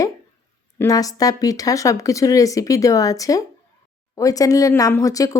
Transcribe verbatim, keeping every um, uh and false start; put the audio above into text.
নাস্তা, পিঠা সব কিছুর রেসিপি দেওয়া আছে। ওই চ্যানেলের নাম হচ্ছে।